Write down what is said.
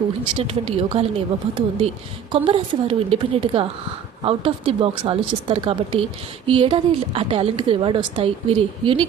ఊహించినటువంటి యోగాలను ఇవ్వబోతుంది. కుంభరాశి వారు ఇండిపెండెంట్గా out of the box ఆలోచిస్తారు కాబట్టి ఈ ఏడాది ఆ టాలెంట్కి రివార్డ్ వస్తాయి. వీరి యూనిక్.